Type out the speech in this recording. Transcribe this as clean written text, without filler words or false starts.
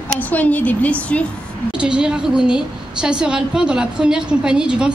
A soigné des blessures de Gérard Gonnet, chasseur alpin dans la première compagnie du